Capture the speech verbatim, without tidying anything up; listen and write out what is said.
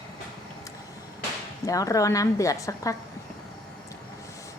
เดี๋ยวรอน้ำเดือดสักพัก